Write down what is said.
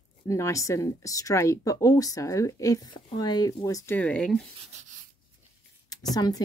nice and straight. But also, if I was doing something